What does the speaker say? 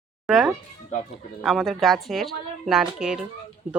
আমাদের গাছের নারকেল।